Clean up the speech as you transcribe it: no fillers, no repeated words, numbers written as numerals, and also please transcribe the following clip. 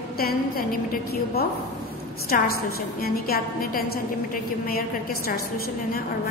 10 centimeter cube of starch solution, यानी कि आपने 10 centimetre cube major करके स्टार्च सोल्यूशन लेना है और।